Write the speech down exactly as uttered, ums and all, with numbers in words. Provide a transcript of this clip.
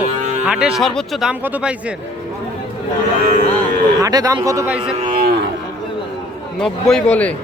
হাটে সর্বোচ্চ দাম কত পাইছেন? হাটে দাম কত পাইছেন? নব্বই বলে।